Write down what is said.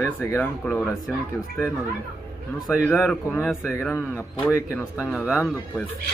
Esa gran colaboración que ustedes nos ayudaron con ese gran apoyo que nos están dando, pues.